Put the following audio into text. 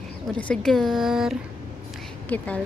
Udah seger. Kita